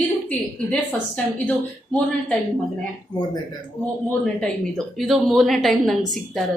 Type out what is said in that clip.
ಈ ರೀತಿ ಇದೇ ಫಸ್ಟ್ ಟೈಮ್, ಇದು ಮೂರನೇ ಟೈಮ್ ಮಗನೇ. ಮೂರನೇ ಟೈಮ್. ಮೂರನೇ ಟೈಮ್ ಇದು. ಇದು ಮೂರನೇ ಟೈಮ್ ನಂಗೆ ಸಿಗ್ತಾ ಇರೋದು.